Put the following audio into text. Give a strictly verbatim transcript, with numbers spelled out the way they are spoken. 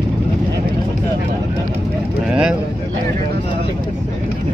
हैं?